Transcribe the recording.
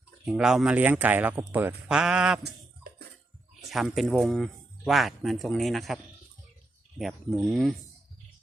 อย่างเรามาเลี้ยงไก่เราก็เปิดฟ้าบ ทำเป็นวงวาดมันตรงนี้นะครับ แบบหมุน